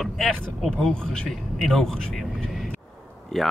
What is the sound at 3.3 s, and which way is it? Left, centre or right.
Speech, centre.